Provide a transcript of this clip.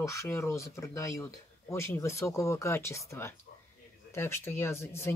Хорошие розы продают. Очень высокого качества. Так что я за